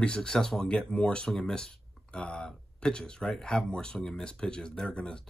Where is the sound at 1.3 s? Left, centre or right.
Centre.